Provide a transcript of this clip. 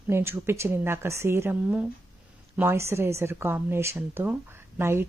నేను చూపించిన ఇందాక సీరము మాయిశ్చరైజర్ కాంబినేషన్తో నైట్.